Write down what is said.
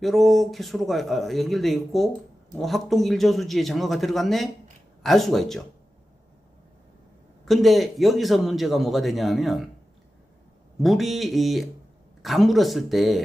이렇게 수로가 연결되어 있고 학동 1저수지에 장어가 들어갔네? 알 수가 있죠. 근데 여기서 문제가 뭐가 되냐면 물이 가물었을 때